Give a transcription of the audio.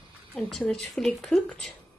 until it's fully cooked.